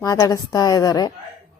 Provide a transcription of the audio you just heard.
ಮಾತಾಡಿಸ್ತಾ ಇದ್ದಾರೆ.